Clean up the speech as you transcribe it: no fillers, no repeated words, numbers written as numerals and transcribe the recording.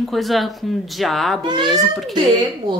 Coisa com o diabo mesmo, porque... Demo.